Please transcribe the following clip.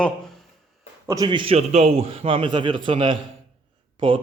Oczywiście od dołu mamy zawiercone pod.